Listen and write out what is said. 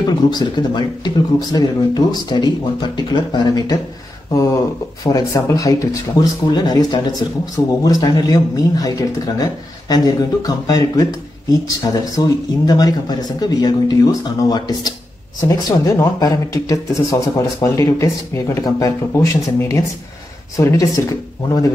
Multiple groups இருக்குது. இந்த multiple குரூப்ஸில் we are going to study one particular parameter. For example, height வச்சுக்கலாம். ஒரு ஸ்கூலில் நிறைய ஸ்டாண்டர்ட்ஸ் இருக்கும். ஸோ ஒவ்வொரு ஸ்டாண்டர்ட்லேயும் மீன் ஹைட் எடுத்துக்கிறாங்க and they're going to compare it with each other. So இந்த மாதிரி கம்பேரிசனுக்கு we are going to use ANOVA test. So next வந்து non parametric test. This is also called as qualitative test. We are going to compare proportions and medians. So ரெண்டு test இருக்குது. ஒன்று வந்து